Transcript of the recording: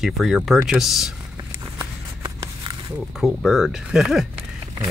Thank you for your purchase. Oh, cool bird.